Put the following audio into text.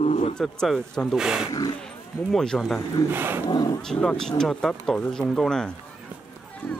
Uas txawj txawj txog ntua uas muaj muaj zog ntag, tsis loj tsis rog tab tom zoo zoo nkauj na.